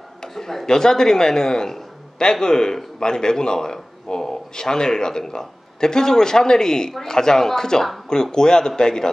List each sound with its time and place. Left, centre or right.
0.2 s a man's voice: centre